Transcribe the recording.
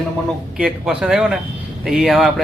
નંબરનો કેક પસંદ આવ્યો ને, તો એ હવે આપણે.